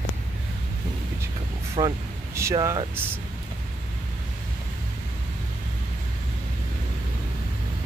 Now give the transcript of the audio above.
Get you a couple front shots.